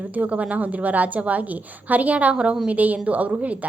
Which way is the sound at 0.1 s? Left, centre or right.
Right.